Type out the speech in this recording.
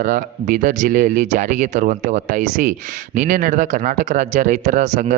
ಬೀದರ್ ಜಿಲ್ಲೆಯಲ್ಲಿ ಜಾರಿಗೆ ತರುವಂತೆ ಒತ್ತಾಯಿಸಿ ನಿನ್ನೆ ನಡೆದ ಕರ್ನಾಟಕ ರಾಜ್ಯ ರೈತರ ಸಂಘ.